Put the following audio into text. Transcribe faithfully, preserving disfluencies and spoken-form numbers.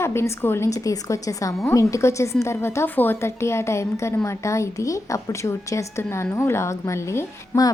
అభిని school నుంచి తీసుకొచ్చేసాము. ఇంటికి వచ్చేసిన తర్వాత ఫోర్ థర్టీ ఆ టైంకి అనమాట ఇది. అప్పుడు షూట్ చేస్తున్నాను వ్లాగ్ మళ్ళీ. మా.